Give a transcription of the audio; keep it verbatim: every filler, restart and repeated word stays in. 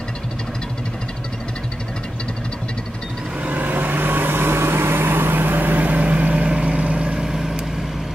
(no speech)